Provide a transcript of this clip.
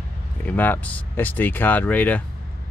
Your maps, SD card reader.